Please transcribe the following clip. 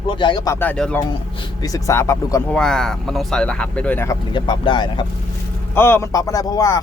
รถใหญ่ก็ปรับได้เดี๋ยวลองไปศึกษาปรับดูก่อนเพราะว่ามันต้องใส่รหัสไปด้วยนะครับถึงจะปรับได้นะครับ เออมันปรับไม่ได้เพราะว่า